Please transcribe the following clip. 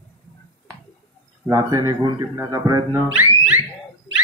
लाथेने गुण टिपण्याचा प्रयत्न.